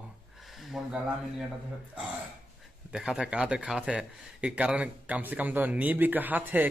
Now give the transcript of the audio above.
मोर गला में नहीं आता। देखा था का ते खा थे एक कारण कम से कम तो नी भी कहा थे।